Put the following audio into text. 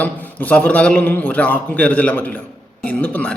മുസാഫർ നഗറിലൊന്നും ഒരാൾക്കും കയറി ചെല്ലാൻ പറ്റില്ല. ഇന്നിപ്പോൾ.